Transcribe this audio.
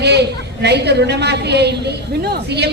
రైతు రుణమాఫీ అయింది. సీఎం.